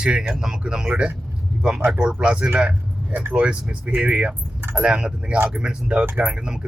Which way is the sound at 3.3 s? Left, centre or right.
Centre.